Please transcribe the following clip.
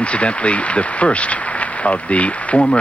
Incidentally, the first of the former